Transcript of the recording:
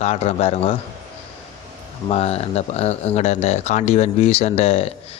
காட்டுறேன் பாருங்க. நம்ம அந்த எங்களோட அந்த காண்டீபன் வியூஸ் அந்த.